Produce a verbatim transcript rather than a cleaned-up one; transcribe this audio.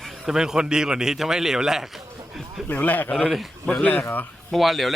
จะเป็นคนดีกว่านี้จะไม่เหลวแหลก เหลวแรกเหรอ ดูดิ เหลวแรกเหรอ เมื่อวานเหลว